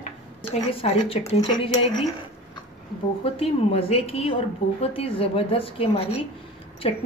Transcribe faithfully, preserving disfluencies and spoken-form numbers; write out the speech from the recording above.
इसमें ये सारी चटनी चली जाएगी। बहुत ही मज़े की और बहुत ही ज़बरदस्त की हमारी चटनी।